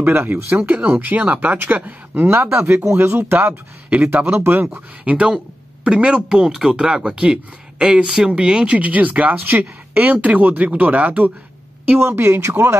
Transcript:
Beira-Rio, sendo que ele não tinha, na prática, nada a ver com o resultado. Ele estava no banco. Então, primeiro ponto que eu trago aqui é esse ambiente de desgaste entre Rodrigo Dourado e o ambiente colorado.